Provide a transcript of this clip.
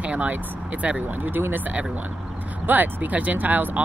Hamites, it's everyone. You're doing this to everyone. But because Gentiles